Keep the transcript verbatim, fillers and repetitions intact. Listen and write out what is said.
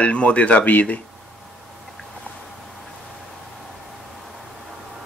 Salmo de David.